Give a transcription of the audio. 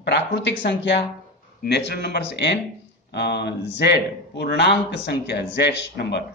પ્રાકૃતિક સંખ્યા, natural numbers N, Z પૂર્ણાંક સંખ્યા, ઝેડ નંબર.